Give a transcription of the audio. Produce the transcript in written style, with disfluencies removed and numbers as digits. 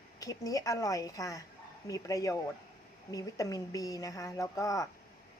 คลิปนี้อร่อยค่ะ มีประโยชน์ มีวิตามิน B นะคะ แล้วก็